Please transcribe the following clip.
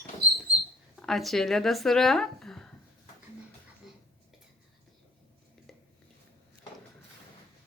Açelya'da sıra.